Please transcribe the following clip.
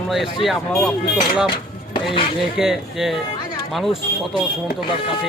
আমরা এসেছি, আমরাও আপ্লুত হলাম এই দেখে যে মানুষ কত সুমন্তদার কাছে।